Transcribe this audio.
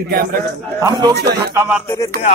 हम लोग तो धक्का मारते रहते हैं।